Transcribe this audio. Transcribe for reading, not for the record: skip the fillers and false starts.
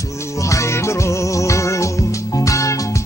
አይምሮ።